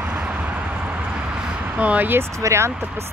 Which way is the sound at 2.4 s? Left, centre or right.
Right.